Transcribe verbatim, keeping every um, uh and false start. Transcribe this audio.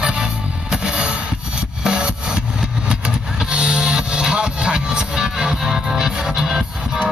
Hard Times。